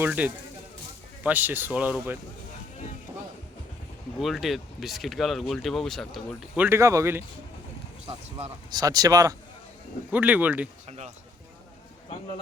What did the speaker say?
गोल्टी आहेत 516 रुपये. गोल्टी आहेत, बिस्किट कलर गोल्टी बघू शकता. गोल्टी, गोल्टी का भाव गेली? 712. 712. कुठली गोल्टी? खंडाळा.